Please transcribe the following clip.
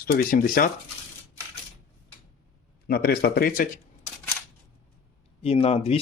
180 на 330 і на 200.